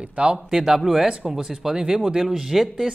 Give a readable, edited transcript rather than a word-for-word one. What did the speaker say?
E tal. TWS, como vocês podem ver, modelo GT.